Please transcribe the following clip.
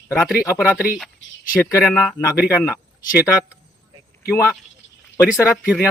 रात्री अपरात्री शेतकऱ्यांना, नागरिकांना शेतात किंवा परिसरात फिरण्यास.